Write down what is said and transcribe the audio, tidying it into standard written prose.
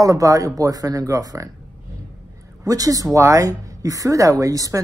All about your boyfriend and girlfriend, which is why you feel that way. You spend